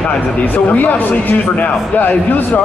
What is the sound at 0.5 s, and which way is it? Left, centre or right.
A man's voice, left.